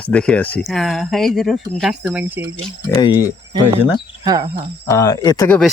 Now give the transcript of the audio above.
দেখে আসি। হ্যাঁ, এই যে রসুন গাছ তো মানছে, এই যে। এই হয়েছে না? হ্যাঁ হ্যাঁ। এর থেকে বেশি।